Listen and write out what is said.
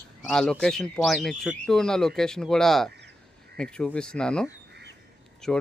ఆ లొకేషన్ పాయింట్ని చుట్టూ ఉన్న లొకేషన్ కూడా మీకు చూపిస్తున్నాను.